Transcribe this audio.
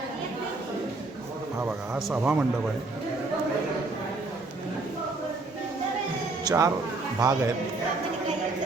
हा बघा, हा सभा मंडप आहे. चार भाग आहेत.